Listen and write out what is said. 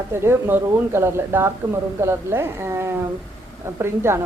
ഒരു മെറൂൺ കളറിൽ, dark maroon കളറിലെ പ്രിന്റാണ്.